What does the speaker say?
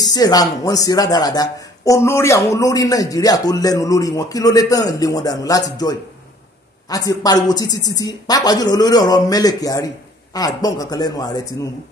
Ṣèranù, wọ́n ń ṣe rádaràda. Olórí àwọn olórí Nàìjíríà tó lẹ́nu lórí wọn, kí ló dé tán lé wọn dànù láti jọ́ yìí? A ti pariwo títí títí, pàápàá jùlọ lórí ọ̀rọ̀ Mele Kyari, àgbọ̀n kankan lẹ́nu ààrẹ Tinubu.